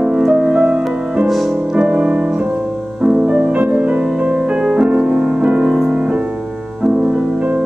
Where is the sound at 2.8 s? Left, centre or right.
Right.